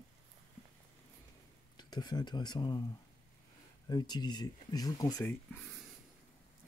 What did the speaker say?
Tout à fait intéressant à utiliser. Je vous le conseille.